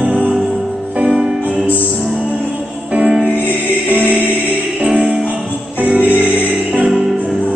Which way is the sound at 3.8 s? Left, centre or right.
Right.